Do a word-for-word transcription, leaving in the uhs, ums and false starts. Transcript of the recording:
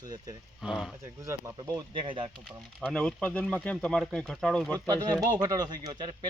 અત્યારે હા. અત્યારે ગુજરાતમાં આપણે બહુ દેખાય છે આ પ્રમાણે. અને ઉત્પાદનમાં કેમ તમારે કંઈ ઘટાડો વર્તાય છે? ઉત્પાદનમાં બહુ ઘટાડો થઈ ગયો અત્યારે.